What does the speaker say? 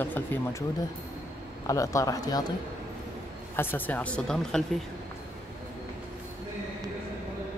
الخلفية موجودة على إطار احتياطي، حساسين على الصدام الخلفي.